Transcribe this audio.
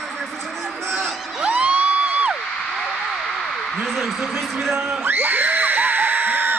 안녕하세요, 엑소 트와이스입니다.